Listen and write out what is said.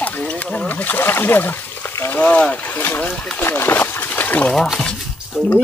বাবা।